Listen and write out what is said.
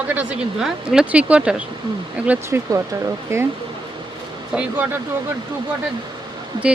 Pocket আছে কিন্তু, হ্যাঁ। এগুলো 3 কোয়ার্টার, এগুলো 3 quarter, okay. 3 quarter, 2 quarter, 2 quarter. জি।